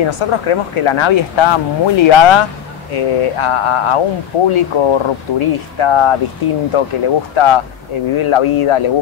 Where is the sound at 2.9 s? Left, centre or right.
Left.